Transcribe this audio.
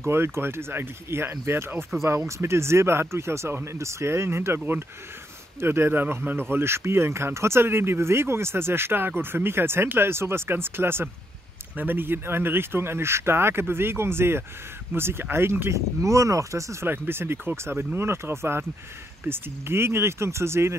Gold. Gold ist eigentlich eher ein Wertaufbewahrungsmittel. Silber hat durchaus auch einen industriellen Hintergrund, der da nochmal eine Rolle spielen kann. Trotz alledem, die Bewegung ist da sehr stark und für mich als Händler ist sowas ganz klasse. Wenn ich in eine Richtung eine starke Bewegung sehe, muss ich eigentlich nur noch, das ist vielleicht ein bisschen die Krux, aber nur noch darauf warten, bis die Gegenrichtung zu sehen ist.